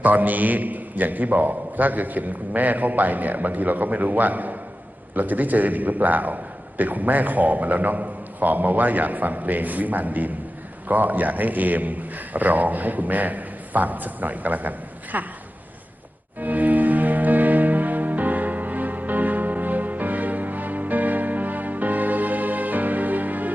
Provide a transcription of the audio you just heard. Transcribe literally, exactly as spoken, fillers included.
ตอนนี้อย่างที่บอกถ้าเกิดเข็นคุณแม่เข้าไปเนี่ยบางทีเราก็ไม่รู้ว่า เราจะได้เจอกันอีกหรือเปล่าแต่คุณแม่ขอมาแล้วเนาะขอมาว่าอยากฟังเพลงวิมานดินก็อยากให้เอมร้องให้คุณแม่ฟังสักหน่อยก็แล้วกัน ค่ะ